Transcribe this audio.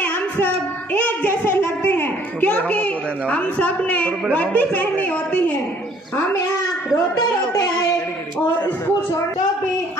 हम सब एक जैसे लगते हैं क्योंकि हम सब ने वर्दी पहनी होती है। हम यहाँ रोते रोते आए और स्कूल छोड़ तो भी।